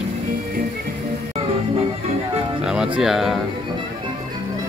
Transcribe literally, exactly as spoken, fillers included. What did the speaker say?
Selamat siang.